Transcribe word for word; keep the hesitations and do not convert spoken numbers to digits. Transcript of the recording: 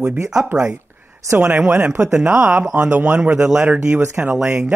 Would be upright. So when I went and put the knob on the one where the letter D was kind of laying